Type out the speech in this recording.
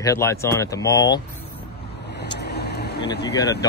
Headlights on at the mall. And if you got a